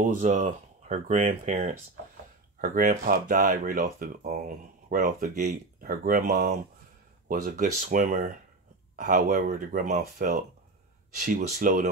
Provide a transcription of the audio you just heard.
Rosa, her grandparents, her grandpop died right off the gate. Her grandmom was a good swimmer. However, the grandma felt she was slow.